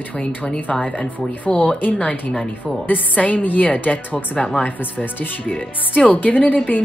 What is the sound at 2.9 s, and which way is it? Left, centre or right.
A woman's voice, left.